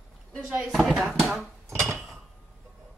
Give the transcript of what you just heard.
Deja este gata.